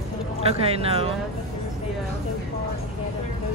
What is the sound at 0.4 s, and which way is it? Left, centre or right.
Speech, centre.